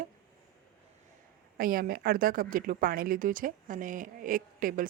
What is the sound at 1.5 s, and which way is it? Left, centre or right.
Speech, right.